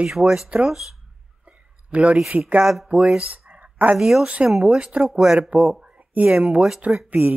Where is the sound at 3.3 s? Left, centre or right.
Right.